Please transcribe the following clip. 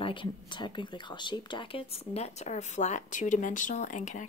I can technically call shape jackets. Nets are flat, two-dimensional, and can